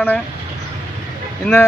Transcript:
ഇന്ന്.